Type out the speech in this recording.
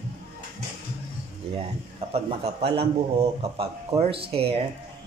Yan. Kapag makapal ang buhok, kapag coarse hair,